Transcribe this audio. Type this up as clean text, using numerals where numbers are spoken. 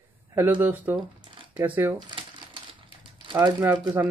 Hello दोस्तों, कैसे हो? आज मैं आपके सामने।